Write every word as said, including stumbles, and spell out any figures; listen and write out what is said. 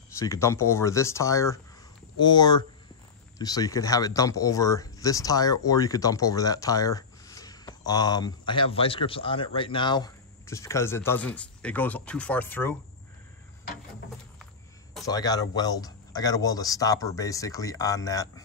So you could dump over this tire, or so you could have it dump over this tire, or you could dump over that tire. Um, I have vice grips on it right now just because it doesn't, it goes too far through. So I gotta weld, I gotta weld a stopper basically on that.